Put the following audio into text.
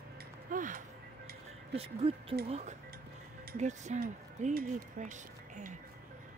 Ah, it's good to walk. Get some really fresh air.